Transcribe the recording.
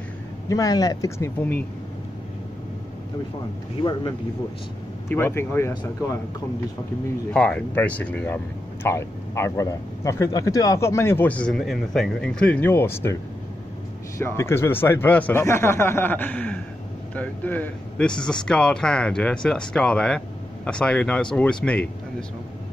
You mind like fixing it for me? That'll be fine. He won't remember your voice. He won't think, oh yeah, that's that guy I conned his fucking music. Hi, basically, hi. I've got a. I could do. I've got many voices in the thing, including yours, Stu. Shut up. Because we're the same person, aren't we? Don't do it. This is a scarred hand, yeah? See that scar there? That's how you know it's always me. And this one.